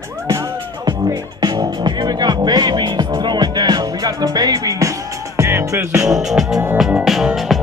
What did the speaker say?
We even got babies throwing down. We got the babies getting busy.